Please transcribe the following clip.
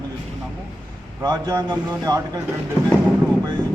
చేస్తున్నాము. రాజ్యాంగంలోని ఆర్టికల్ 73 ఉపయోగించి.